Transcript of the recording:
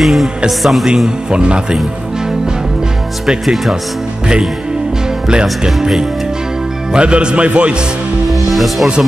As something for nothing. Spectators pay, players get paid. Where there is my voice, there's also